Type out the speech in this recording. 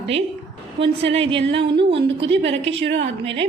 ಒಂದ್ಸಲ ಇದೆಲ್ಲವನ್ನು ಒಂದು ಕುದಿ ಬರೋಕ್ಕೆ ಶುರು ಆದಮೇಲೆ.